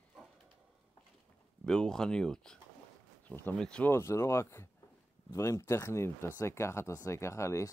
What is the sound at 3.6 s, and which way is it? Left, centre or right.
Speech, centre.